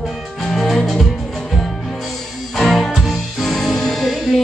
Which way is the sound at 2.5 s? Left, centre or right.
Centre.